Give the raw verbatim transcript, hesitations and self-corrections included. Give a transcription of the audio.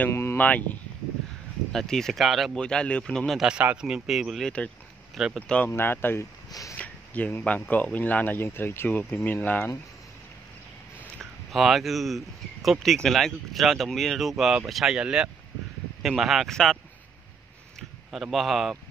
ងម៉ៃទីសក្ការៈមួយដែរលើភ្នំហ្នឹងតែសារគ្មានពេលវេលាត្រូវត្រូវបន្តដំណើរទៅយើងបាងកកវិញឡានដែលយើងត្រូវជួលវាមានឡានហើយគឺគ្រប់ទីកន្លែងគឺច្រើនតែមានរូបបច្ឆាយាលក្ខណ៍នៃមហាក្សត្ររបស់។